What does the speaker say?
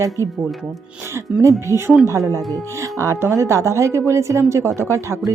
আর কি বলবো, মানে ভীষণ ভালো লাগে। আর তোমাদের দাদাভাইকে বলেছিলাম যে গতকাল ঠাকুরের।